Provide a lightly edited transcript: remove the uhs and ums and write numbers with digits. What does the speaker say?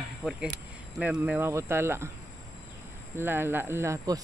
Porque me va a botar la cosa.